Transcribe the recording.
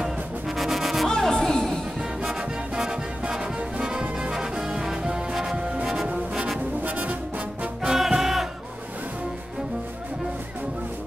Ahora sí.